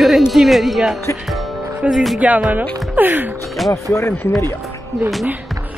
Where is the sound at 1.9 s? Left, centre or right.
Centre.